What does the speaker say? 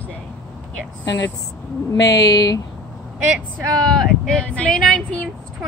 Yes. And it's May. It's May 19th,